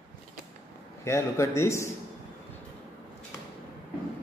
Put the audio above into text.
Here, look at this.